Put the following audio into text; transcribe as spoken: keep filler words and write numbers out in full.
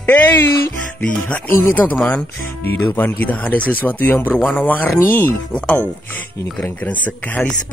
Hei, lihat ini teman-teman. Di depan kita ada sesuatu yang berwarna-warni. Wow, ini keren-keren sekali.